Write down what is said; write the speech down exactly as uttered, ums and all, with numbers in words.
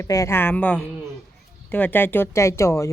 แปรถามบ่ อืม แต่ว่าใจจดใจจ่ออยู่.